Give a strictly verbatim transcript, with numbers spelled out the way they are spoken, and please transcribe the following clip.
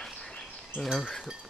You know,